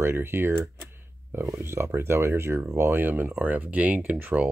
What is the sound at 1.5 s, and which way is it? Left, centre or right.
Speech, right.